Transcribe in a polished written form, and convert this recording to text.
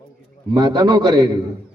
માતા નો કરે.